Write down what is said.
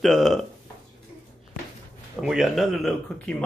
And we got another little Cookie.